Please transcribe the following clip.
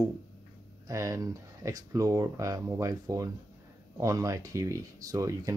And explore mobile phone on my TV. So you can